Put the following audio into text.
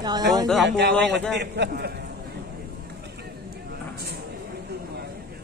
Buông tưởng ổng buông luôn rồi chứ.